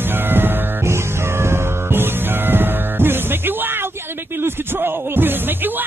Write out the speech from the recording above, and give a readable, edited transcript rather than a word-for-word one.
Computers make me wild, yeah, they make me lose control. Computers make me wild.